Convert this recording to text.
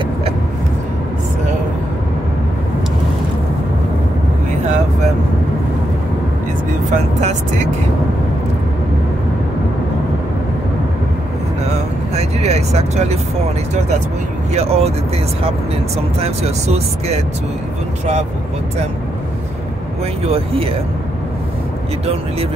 So we have, it's been fantastic. You know, Nigeria is actually fun. It's just that when you hear all the things happening, sometimes you're so scared to even travel. But when you're here, you don't really.